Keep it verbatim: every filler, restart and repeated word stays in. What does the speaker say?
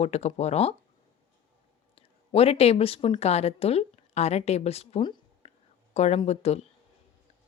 போட்டுக்க போகிறோம். ஒரு டேபிள் ஸ்பூன் காரத்தூள், அரை டேபிள் ஸ்பூன் குழம்புத்தூள்.